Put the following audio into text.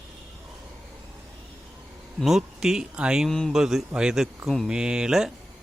150 வயதுக்கும் மேலே.